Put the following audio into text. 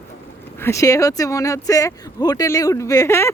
সে হচ্ছে মনে হচ্ছে হোটেলে উঠবে।